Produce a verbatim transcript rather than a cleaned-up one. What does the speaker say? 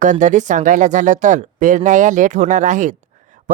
एकंदरीत सांगायला झालं तर पेरण्या या लेट होणार आहेत.